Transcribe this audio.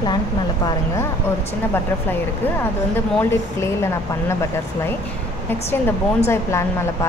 Plant மேலே பாருங்கள், ஒரு சின்ன பட்டர்ஃப்ளை இருக்குது. அது வந்து மோல்டட் கிளேயில் நான் பண்ண பட்டர்ஃப்ளை. நெக்ஸ்ட் இந்த போன்சாய் பிளான்ட் மேலே.